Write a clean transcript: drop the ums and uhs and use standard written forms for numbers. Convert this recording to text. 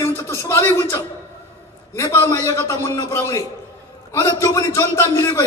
हुन्छ, त्यो स्वाभाविक हुन्छ। नेपालमा एकता मन नपराउने, अझ त्यो पनि जनता मिलेको।